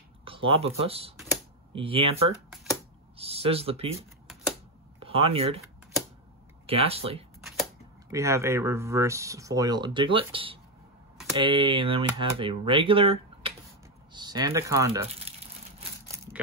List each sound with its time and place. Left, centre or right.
0.2 s speech: centre
5.0 s speech: centre
6.6 s speech: centre
15.3 s crumpling: centre